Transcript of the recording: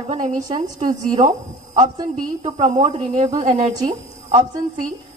Carbon emissions to zero. Option B, to promote renewable energy. Option C,